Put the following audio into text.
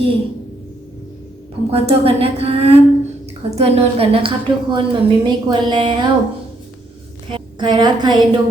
ผมขอตัวกันนะครับ ขอตัวนอนก่อนนะครับทุกคนมันไม่กวนแล้ว ใครรักใครเอ็นดู